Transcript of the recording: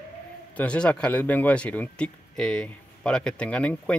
Entonces acá les vengo a decir un tip para que tengan en cuenta.